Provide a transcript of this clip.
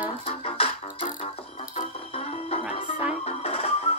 Right side.